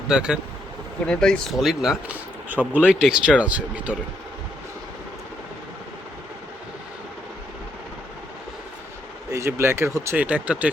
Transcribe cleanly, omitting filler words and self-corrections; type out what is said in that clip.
দেখেন, কোনোটাই সলিড না, সবগুলোই টেক্সচার আছে ভিতরে। এই যে ব্ল্যাকের হচ্ছে এটা একটা।